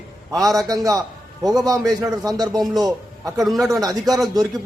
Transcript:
ఆ రకంగా పొగబాంబు వేసినటువంటి సందర్భంలో అక్కడ ఉన్నటువంటి అధికారులకు దొరికి.